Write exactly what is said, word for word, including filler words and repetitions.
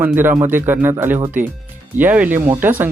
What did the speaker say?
मंदिरामध्ये करण्यात आले होते. यावेळी मोठ्या संख्येने.